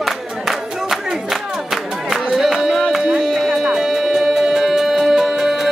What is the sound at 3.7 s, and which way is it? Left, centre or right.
Music, centre.